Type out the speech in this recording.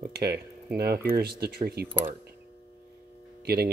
Okay, now here's the tricky part. Getting